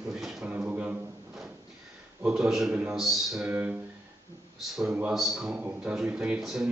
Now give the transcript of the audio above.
Prosić Pana Boga o to, żeby nas swoją łaską obdarzył i tak jak celnie.